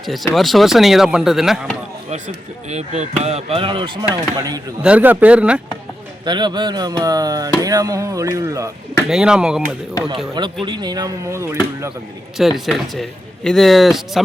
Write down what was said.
சரி சரி. வருஷம் வருஷம் நீங்கள் தான் பண்ணுறது என்ன? ஆமாம், வருஷத்துக்கு இப்போ 14 வருஷமாக நம்ம பண்ணிக்கிட்டு இருக்கோம். தர்கா பேர் என்ன? தர்கா பேர் நம்ம நெய்னா முகமது ஒளியுல்லா. நெய்னா முகமது. ஓகே. ஒலக்குடி நெய்னா முகமது ஒளியுல்லா கந்திரி. சரி சரி சரி. இது.